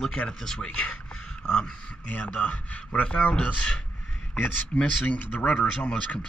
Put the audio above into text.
Look at it this week. What I found is it's missing, the rudder is almost completely.